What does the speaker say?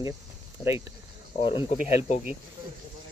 Right, और उनको भी हेल्प होगी।